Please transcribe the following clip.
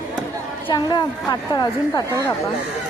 चांगलं पातळ, अजून पातळ कापा.